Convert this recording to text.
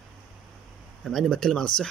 أنا مع اني بتكلم على الصحة.